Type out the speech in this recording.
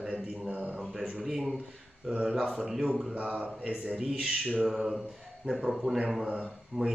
Din împrejurimi, la Fârliug, la Ezeriș. Ne propunem mâine.